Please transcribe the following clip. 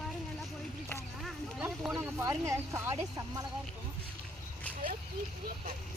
பாருங்க, எல்லாம் போயிட்டு இருக்காங்க. எல்லாம் போனாங்க பாருங்க, காடே செம்ம அழகா இருக்கும்.